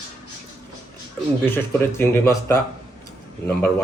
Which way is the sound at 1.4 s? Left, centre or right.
Centre.